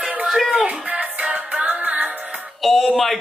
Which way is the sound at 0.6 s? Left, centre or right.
Right.